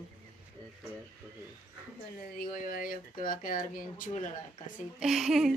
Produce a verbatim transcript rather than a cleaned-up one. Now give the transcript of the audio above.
Es cierto, sí. Yo le digo yo a ellos que va a quedar bien chula la casita.